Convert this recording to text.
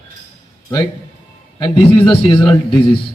Right? And this is the seasonal disease.